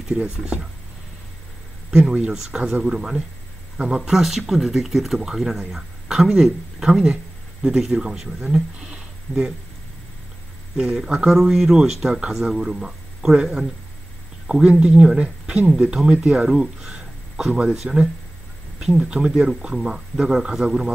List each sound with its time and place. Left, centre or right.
1.9 s speech: centre
10.8 s speech: centre
14.7 s speech: centre